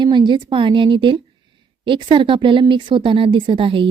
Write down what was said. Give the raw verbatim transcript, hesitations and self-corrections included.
म्हणजेच पाणी आणि तेल एकसारखं आपल्याला मिक्स होताना दिसत आहे.